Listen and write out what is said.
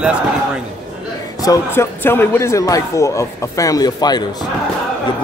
That's what he bringing. So tell me, what is it like for a family of fighters? Your